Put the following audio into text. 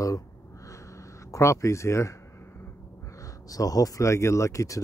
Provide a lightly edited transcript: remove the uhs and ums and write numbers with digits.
crappies here. So hopefully I get lucky today.